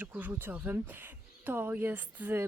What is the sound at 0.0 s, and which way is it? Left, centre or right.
Speech, right.